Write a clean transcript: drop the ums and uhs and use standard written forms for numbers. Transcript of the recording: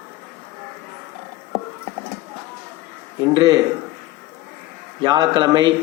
இன்று வியாழக்கிழமை.